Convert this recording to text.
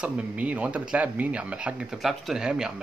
من مين؟ هو انت بتلاعب مين يا عم الحاج؟ انت بتلاعب توتنهام يا عم.